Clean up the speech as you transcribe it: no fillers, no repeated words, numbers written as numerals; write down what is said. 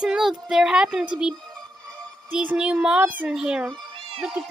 And look, there happen to be these new mobs in here. Look at